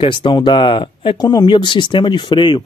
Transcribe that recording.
Questão da economia do sistema de freio.